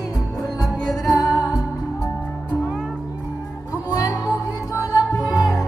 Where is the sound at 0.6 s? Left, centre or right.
Centre.